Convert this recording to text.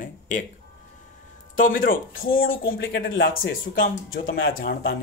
1. તો મિત્રો, થોડું કોમ્પ્લિકેટેડ લાગશે. શું કામ? જો તમે આ જાણતા નહીં.